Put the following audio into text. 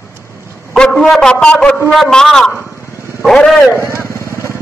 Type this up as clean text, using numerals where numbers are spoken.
ଗୋଟିଏ ବାପା, ଗୋଟିଏ ମା ଘରେ।